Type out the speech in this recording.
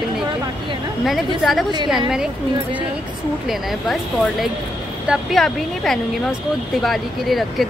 बाकी है ना। मैंने कुछ ज़्यादा कुछ किया नहीं, मैंने एक सूट लेना है बस फॉर लाइक, तब भी अभी नहीं पहनूंगी मैं उसको, दिवाली के लिए रख के।